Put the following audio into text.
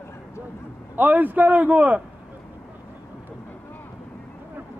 Ahiska reaguuje.